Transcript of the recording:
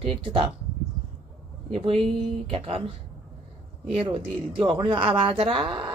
ठीक च ता। ये वही क्या कहन, ये रो दीदी द्योखण यो आवाज जरा।